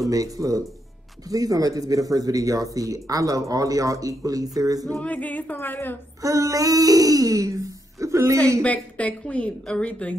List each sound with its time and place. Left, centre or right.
0.0 s speech: right
5.0 s a woman's voice: centre
6.2 s a man's voice: right
8.6 s a woman's voice: centre